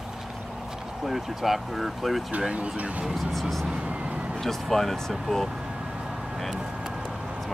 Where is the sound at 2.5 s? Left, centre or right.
Right.